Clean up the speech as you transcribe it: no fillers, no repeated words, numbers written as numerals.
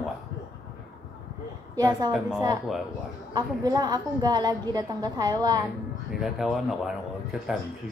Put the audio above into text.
玩。 Ya, 带妈妈过来玩。 Aku bilang aku nggak lagi datang ke Taiwan. 你来台湾玩，我就带你去。